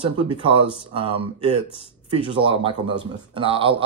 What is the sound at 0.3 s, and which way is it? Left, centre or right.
A man's voice, centre.